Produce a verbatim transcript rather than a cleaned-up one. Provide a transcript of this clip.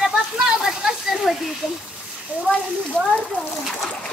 بطلع وبتغسل وجهكم. الوضع باردة.